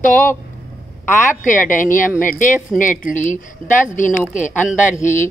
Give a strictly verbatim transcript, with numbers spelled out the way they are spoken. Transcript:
तो आपके एडेनियम में डेफिनेटली दस दिनों के अंदर ही।